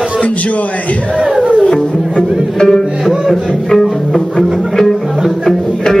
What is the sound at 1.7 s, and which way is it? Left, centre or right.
Music, left.